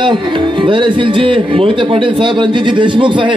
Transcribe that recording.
धैर्यशीलजी Mohite Patil Saheb, Ranjitji Deshmukh Saheb.